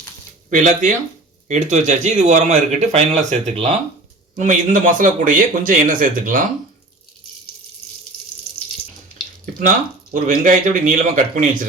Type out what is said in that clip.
இப்போ எல்லாத்தையும் எடுத்து வச்சாச்சு. இது ஓரமாக இருக்கட்டு, ஃபைனலாக சேர்த்துக்கலாம். நம்ம இந்த மசாலா கூடயே கொஞ்சம் எண்ணெய் சேர்த்துக்கலாம். இப்போ நான் ஒரு வெங்காயத்தை இப்படி நீளமாக கட் பண்ணி வச்சுருக்கேன்.